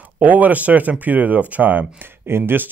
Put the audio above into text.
Over a certain period of time in this